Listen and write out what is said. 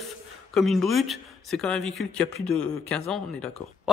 Comme une brute, c'est quand même un véhicule qui a plus de 15 ans, on est d'accord.